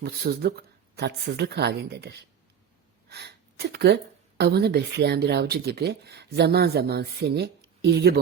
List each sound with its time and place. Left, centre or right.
0.0 s speech: right